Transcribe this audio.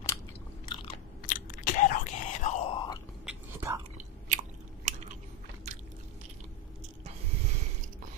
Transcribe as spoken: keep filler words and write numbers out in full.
ゲロゲロ。